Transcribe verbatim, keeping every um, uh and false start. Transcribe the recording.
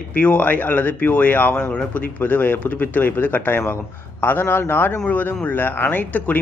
POI அல்லது POA ஆவணங்களுடன் புதுப்பிப்பது புதுப்பித்து வைப்பது கட்டாயமாகும். அதனால் நாடு முழுவதும் உள்ள அனைத்து குடி.